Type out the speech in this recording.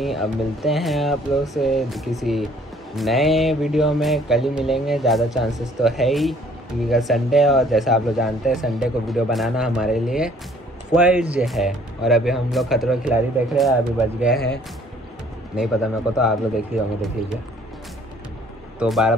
अब मिलते हैं आप लोग से किसी नए वीडियो में, कल ही मिलेंगे, ज़्यादा चांसेस तो है ही क्योंकि कल संडे है और जैसा आप लोग जानते हैं संडे को वीडियो बनाना हमारे लिए फ़र्ज है। और अभी हम लोग खतरों के खिलाड़ी देख रहे हैं, अभी बज गए हैं, नहीं पता मेरे को, तो आप लोग देख लिए होंगे, देख लीजिए। तो 12।